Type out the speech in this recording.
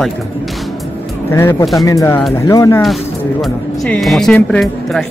Exacto. Tenés después también las lonas, bueno, sí, como siempre.